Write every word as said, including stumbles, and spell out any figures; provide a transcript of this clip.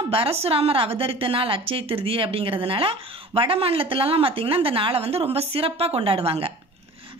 பரசுராமர் அவதரித்த நாள் அட்சய திருதியை அப்படிங்கிறதுனால வட மாநிலத்திலலாம் பார்த்தீங்கன்னா இந்த நாளை வந்து ரொம்ப சிறப்பாக கொண்டாடுவாங்க.